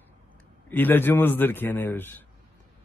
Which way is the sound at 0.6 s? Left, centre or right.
Centre.